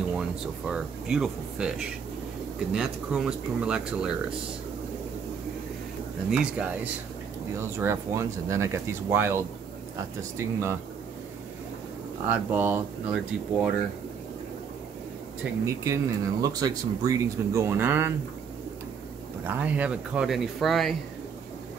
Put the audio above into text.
One so far. Beautiful fish. Gnathochromis permaxillaris. Then these guys, those are F1s, and then I got these wild Otastigma oddball, another deep water Tanganyika, and it looks like some breeding's been going on, but I haven't caught any fry.